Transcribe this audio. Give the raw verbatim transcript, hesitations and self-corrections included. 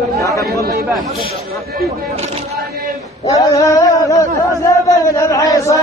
يا.